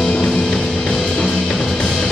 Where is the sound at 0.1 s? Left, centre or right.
Centre.